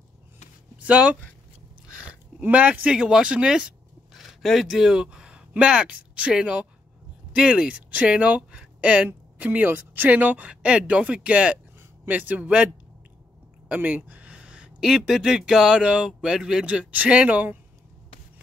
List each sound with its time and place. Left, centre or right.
0.7 s speech: centre
2.5 s speech: centre
13.7 s speech: right; by 16.6 s centre
16.6 s speech: centre